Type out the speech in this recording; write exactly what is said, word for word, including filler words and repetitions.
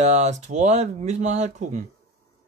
Das Tor müssen wir halt gucken.